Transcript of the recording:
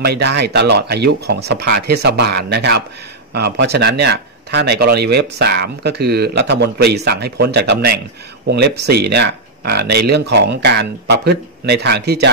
ไม่ได้ตลอดอายุของสภาเทศบาลนะครับเพราะฉะนั้นเนี่ยถ้าในกรณีเว็บ3ก็คือรัฐมนตรีสั่งให้พ้นจากตำแหน่งวงเล็บ4เนี่ย ในเรื่องของการประพฤติในทางที่จะ